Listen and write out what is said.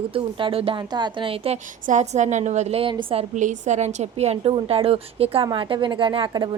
అడుగుతూ ఉంటాడు. దాంతో అతను అయితే సార్ సార్ నన్ను వదిలేయండి sir, please sir అని చెప్పి అంటూ ఉంటాడు. ఇక ఆ మాట వినగానే అక్కడ.